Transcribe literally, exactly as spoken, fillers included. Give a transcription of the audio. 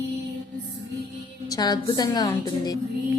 చాలా అద్భుతంగా ఉంటుంది.